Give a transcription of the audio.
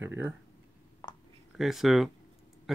Heavier. Okay, so I